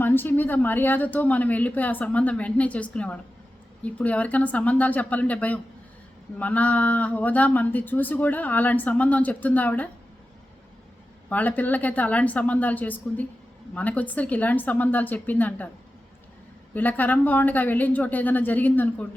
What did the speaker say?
మనిషి మీద మర్యాదతో మనం వెళ్ళిపోయి ఆ సంబంధం వెంటనే చేసుకునేవాళ్ళం. ఇప్పుడు ఎవరికైనా సంబంధాలు చెప్పాలంటే భయం. మన హోదా మనది చూసి కూడా అలాంటి సంబంధం చెప్తుంది ఆవిడ, వాళ్ళ పిల్లలకైతే అలాంటి సంబంధాలు చేసుకుంది, మనకు వచ్చేసరికి ఇలాంటి సంబంధాలు చెప్పింది అంటారు. వీళ్ళ కరం బాగుండగా వెళ్ళిన చోట ఏదైనా జరిగిందనుకోండి.